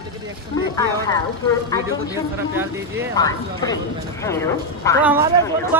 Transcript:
Video को ढेर सारा प्यार दीजिए। तो हमारे दोनों।